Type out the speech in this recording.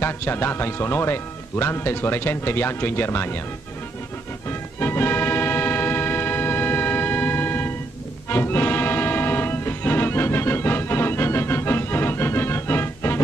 Caccia data in suo onore durante il suo recente viaggio in Germania.